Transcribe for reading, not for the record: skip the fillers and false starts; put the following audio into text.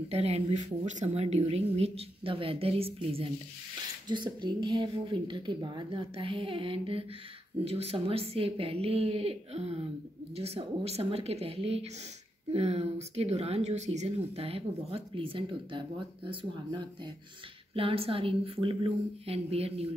And before summer, during which the weather is pleasant. जो spring है वो winter के बाद आता है एंड जो समर से पहले जो और समर के पहले उसके दौरान जो सीज़न होता है वो बहुत प्लीजेंट होता है, बहुत सुहावना होता है। Plants are in full bloom and bear new।